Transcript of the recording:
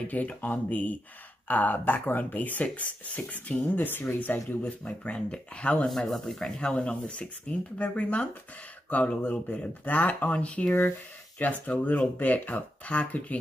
I did on the Background Basics 16, the series I do with my friend Helen, my lovely friend Helen, on the 16th of every month. Got a little bit of that on here. Just a little bit of packaging.